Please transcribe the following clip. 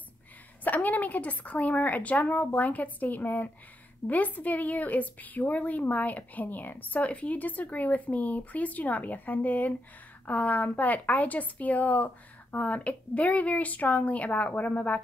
So I'm going to make a disclaimer, a general blanket statement. This video is purely my opinion. So if you disagree with me, please do not be offended. But I just feel very, very strongly about what I'm about